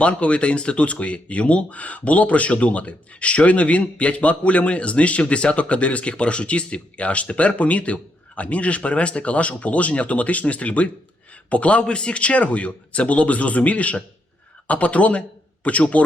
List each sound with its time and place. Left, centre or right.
0.0 s speech: left